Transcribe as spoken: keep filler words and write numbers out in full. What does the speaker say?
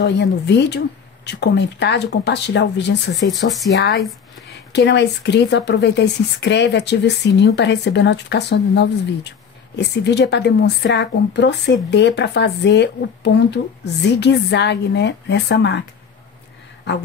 Joinha no vídeo, de comentar, de compartilhar o vídeo em suas redes sociais. Quem não é inscrito, aproveita e se inscreve, ative o sininho para receber notificação dos novos vídeos. Esse vídeo é para demonstrar como proceder para fazer o ponto zigue-zague, né, nessa máquina.